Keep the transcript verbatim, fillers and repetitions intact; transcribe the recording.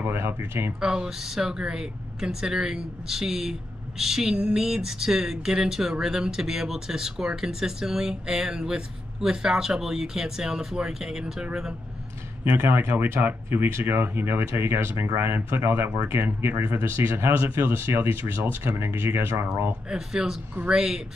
Able to help your team? Oh, so great, considering she she needs to get into a rhythm to be able to score consistently, and with with foul trouble, you can't stay on the floor, you can't get into a rhythm. You know, kind of like how we talked a few weeks ago, you know, we tell you guys have been grinding, putting all that work in, getting ready for this season. How does it feel to see all these results coming in, because you guys are on a roll? It feels great.